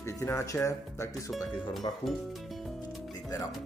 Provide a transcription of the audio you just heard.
Květináče, tak ty jsou taky z Hornbachu. Ty teda.